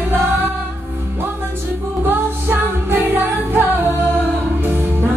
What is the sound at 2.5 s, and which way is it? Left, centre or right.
Music, right.